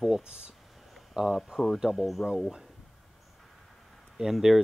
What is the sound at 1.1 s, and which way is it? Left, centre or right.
Speech, right.